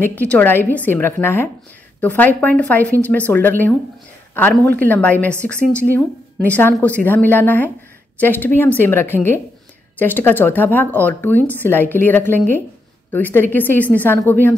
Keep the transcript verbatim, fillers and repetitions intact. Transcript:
नेक की चौड़ाई भी सेम रखना है। तो five point five inch में शोल्डर ली हूँ, आर्म होल की लंबाई में सिक्स इंच ली हूँ। निशान को सीधा मिलाना है। चेस्ट भी हम सेम रखेंगे, चेस्ट का चौथा भाग और टू इंच सिलाई के लिए रख लेंगे। तो इस तरीके से इस निशान को भी हम।